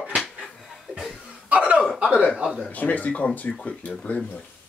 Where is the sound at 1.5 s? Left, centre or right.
Centre.